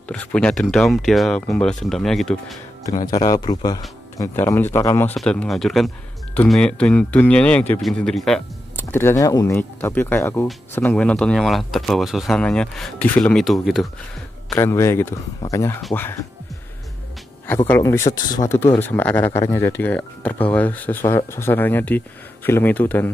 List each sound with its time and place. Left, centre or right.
0.1 s speech: centre
3.3 s speech: centre
14.5 s speech: centre
17.6 s speech: centre